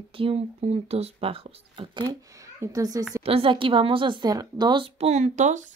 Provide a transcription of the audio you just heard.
21 puntos bajos, ¿ok? Entonces aquí vamos a hacer 2 puntos.